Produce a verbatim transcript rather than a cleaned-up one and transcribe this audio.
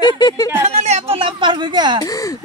তাহলে এত লাভ পারবে কে?